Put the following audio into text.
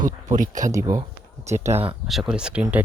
পরীক্ষা দিব, যেটা আশা করি স্ক্রিনটা।